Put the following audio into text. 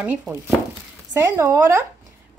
Mim foi. Cenoura.